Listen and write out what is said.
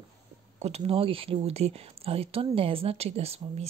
kod mnogih ljudi, ali to ne znači da smo mi